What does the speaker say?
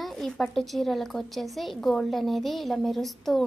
ఈ పట్టు చీరలకు వచ్చేసి గోల్డ్ అనేది ఇలా మెరుస్తూ.